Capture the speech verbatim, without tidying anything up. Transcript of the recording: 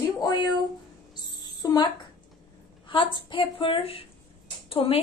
Olive oil, sumac, hot pepper, tomato.